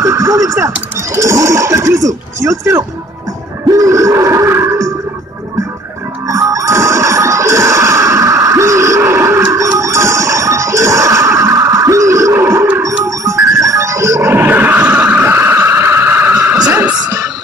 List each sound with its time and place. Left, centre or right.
0.0 s speech: right
3.7 s a sound: right
6.2 s music: right
12.8 s dog: right
14.3 s a sound: right
15.2 s vehicle: right